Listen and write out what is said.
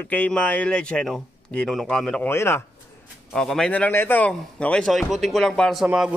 K mileage, eh, no? Linaw ng camera ko ngayon ah. O, pamay na lang na ito. Okay, so ikutin ko lang para sa mga